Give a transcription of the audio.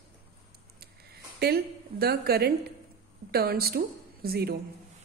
till the current turns to 0.